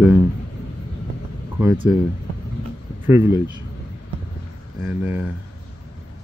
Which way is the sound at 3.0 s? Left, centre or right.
Centre.